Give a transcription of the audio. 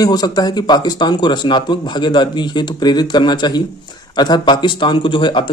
हो सकता है कि पाकिस्तान को रचनात्मक भागीदारी हेतु प्रेरित करना चाहिए, अर्थात पाकिस्तान को जो है।